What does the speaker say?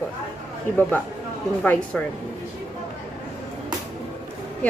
Ibaba yung visor.